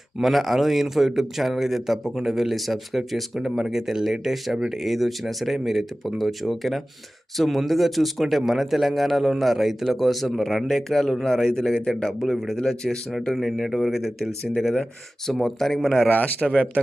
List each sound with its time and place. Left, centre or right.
0.2 s a man's voice: centre
11.7 s a man's voice: left
12.2 s speech: centre
15.5 s a man's voice: centre
16.0 s a man's voice: left
16.4 s speech: left